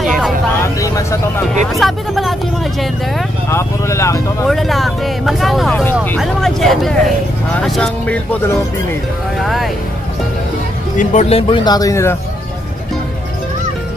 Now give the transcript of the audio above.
3 months na to, ma'am. Sabi na ba natin yung mga gender? Puro lalaki to, ma'am. O lalaki? Magkano? Ano mga gender? Isang male po, dalawang female. Alright. Import line po yung tatay nila.